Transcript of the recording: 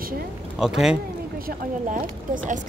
Okay. After immigration on your left, there's.